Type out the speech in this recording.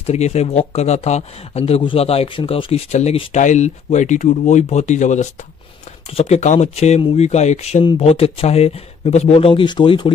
तरीके से वॉक कर रहा था, अंदर घुस रहा था, एक्शन कर रहा, उसकी चलने की स्टाइल, वो एटीट्यूड, वो भी बहुत ही ज़बरदस्त था। तो सबके काम अच्छे, मूवी का एक्शन बहुत अच्छा है। मैं बस बोल रहा हूँ कि स्टोरी थोड़ी।